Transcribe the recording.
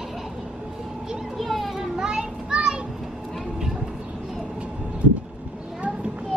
Yeah, my bike. And no skip. No skip.